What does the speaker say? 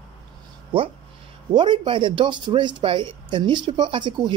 Well, worried by the dust raised by a newspaper article he